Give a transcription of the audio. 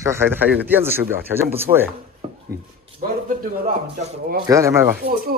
这还有个电子手表，条件不错哎。嗯，给他200吧。